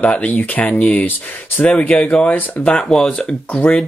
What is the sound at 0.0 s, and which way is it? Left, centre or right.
Speech, left.